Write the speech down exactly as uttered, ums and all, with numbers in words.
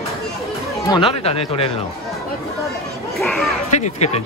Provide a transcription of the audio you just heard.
もう慣れたね、取れるの。手につけて。